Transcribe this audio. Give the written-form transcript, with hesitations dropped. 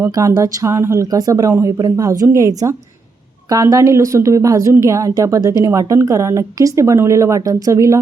कांदा छान हलकासा ब्राऊन होईपर्यंत भाजून घ्यायचा. कांदा आणि लसूण तुम्ही भाजून घ्या आणि त्या पद्धतीने वाटण करा. नक्कीच ते बनवलेलं वाटण चवीला.